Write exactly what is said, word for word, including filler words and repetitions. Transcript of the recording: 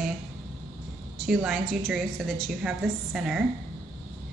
Two lines you drew so that you have the center.